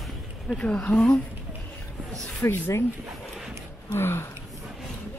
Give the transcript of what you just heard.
We go home. It's freezing. Oh.